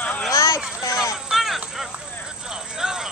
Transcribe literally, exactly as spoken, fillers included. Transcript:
Nice catch.